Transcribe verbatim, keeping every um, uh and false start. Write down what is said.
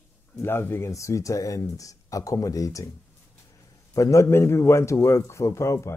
loving and sweeter and accommodating. But not many people want to work for Prabhupada.